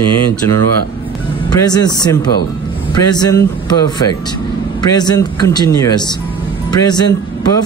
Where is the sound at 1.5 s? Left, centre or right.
Centre.